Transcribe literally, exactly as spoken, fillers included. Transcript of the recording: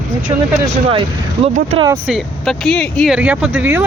Нічого не переживай. Лоботраси такі, Ір, я подивилася.